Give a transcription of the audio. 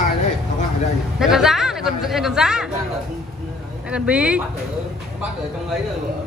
Này còn giá, này còn giá. Này còn bí. Bắt ở trong ấy rồi.